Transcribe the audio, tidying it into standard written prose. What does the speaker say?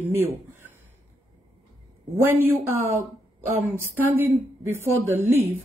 Meal. When you are standing before the leaf,